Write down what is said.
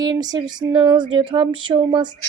20 seviyesinden az diyor. Tam bir şey olmaz.